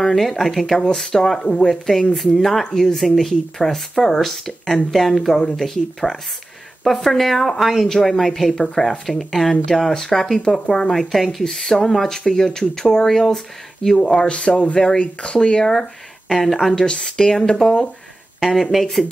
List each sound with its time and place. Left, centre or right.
0.0 s speech: centre
7.9 s speech: centre
10.4 s speech: centre
11.0 s speech: centre
11.4 s speech: centre
14.2 s speech: left
16.3 s speech: centre
16.7 s speech: left
18.4 s speech: centre